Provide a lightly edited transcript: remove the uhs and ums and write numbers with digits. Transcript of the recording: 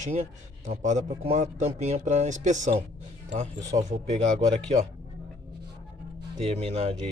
Tampada com uma tampinha para inspeção, tá? Eu só vou pegar agora aqui, ó, terminar de